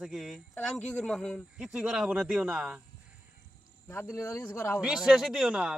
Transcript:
কি? তাহলে আমি কি করবো এখন? কিছুই করা হবো না, দিও না। না দিলে তো কিছু করা হবে না। বিশ্বাসই দিও না।